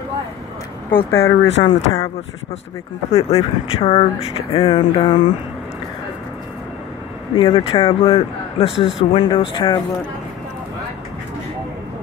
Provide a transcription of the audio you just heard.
Both batteries on the tablets are supposed to be completely charged, and the other tablet, this is the Windows tablet.